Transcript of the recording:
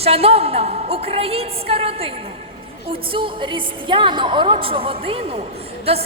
Шановна українська родина, у цю різдвяну орочу годину.